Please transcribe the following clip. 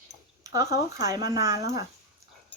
เพราะเขาขายมานานแล้วค่ะ